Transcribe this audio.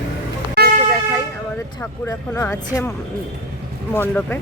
দেখাই, আমাদের ঠাকুর এখনো আছে মণ্ডপে।